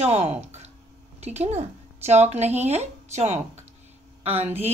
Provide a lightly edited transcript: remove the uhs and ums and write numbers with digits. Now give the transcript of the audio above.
चौक, ठीक है ना, चौक नहीं है, चौक। आंधी।